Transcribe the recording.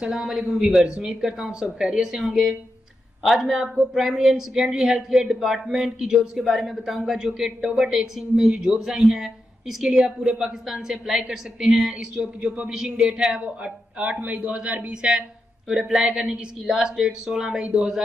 अस्सलाम वालेकुम व्यूअर्स, उम्मीद करता हूँ सब खैरियत से होंगे। आज मैं आपको primary and secondary health care department की जॉब्स के बारे में बताऊंगा जो कि टोबा टेक सिंह में ये जॉब्स आई हैं। इसके लिए आप पूरे पाकिस्तान से अप्लाई कर सकते हैं। इस जॉब की जो पब्लिशिंग डेट है वो 8 मई 2020 है और अप्लाई करने की इसकी लास्ट डेट 16 मई।